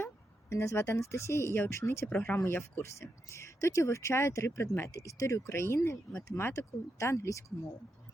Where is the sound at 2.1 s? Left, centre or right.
Left.